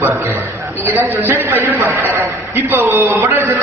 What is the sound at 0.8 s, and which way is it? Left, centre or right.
Speech, right.